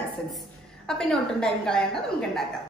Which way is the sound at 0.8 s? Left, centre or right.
Centre.